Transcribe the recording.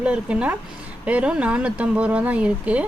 இருக்குன்னா வெறும் 450 ரூபா தான் இருக்குது.